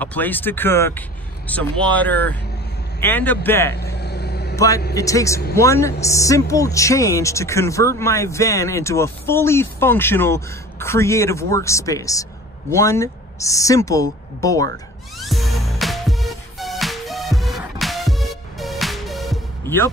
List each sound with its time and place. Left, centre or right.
0.0 s speech: centre
3.7 s vehicle: left
4.6 s a man's voice: centre
15.1 s music: centre